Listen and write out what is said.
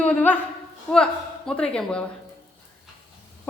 വാ പോവാ, മൂത്രമൊഴിക്കാൻ പോവാ, വാ.